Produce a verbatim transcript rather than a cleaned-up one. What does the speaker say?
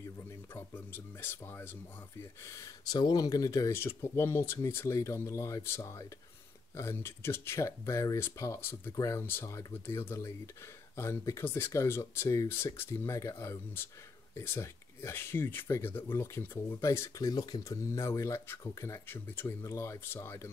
Your running problems and misfires and what have you. So all I'm gonna do is just put one multimeter lead on the live side and just check various parts of the ground side with the other lead. And because this goes up to sixty megaohms, it's a, a huge figure that we're looking for. We're basically looking for no electrical connection between the live side and